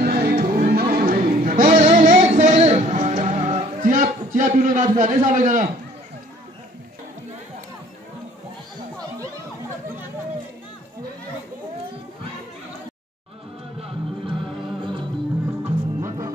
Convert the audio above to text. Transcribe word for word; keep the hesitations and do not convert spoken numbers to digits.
सबैले chia chia पिउनु माथि जाने सबैजना।